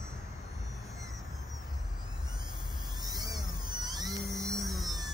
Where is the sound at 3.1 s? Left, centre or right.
Centre.